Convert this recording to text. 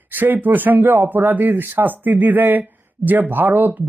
সেই প্রসঙ্গে অপরাধীর শাস্তি দিতে যে ভারত।